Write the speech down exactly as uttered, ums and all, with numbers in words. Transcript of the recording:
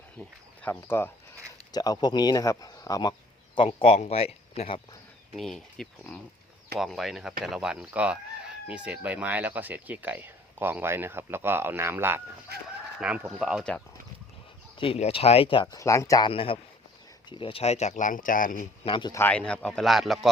นี่ทำก็ จะเอาพวกนี้นะครับ เอามากองกองไว้นะครับ นี่ที่ผมกองไว้นะครับ แต่ละวันก็มีเศษใบไม้แล้วก็เศษขี้ไก่กองไว้นะครับ แล้วก็เอาน้ำราดนะครับ น้ำผมก็เอาจาก ที่เหลือใช้จากล้างจานนะครับ ที่เหลือใช้จากล้างจานน้ำสุดท้ายนะครับ เอาไปราดแล้วก็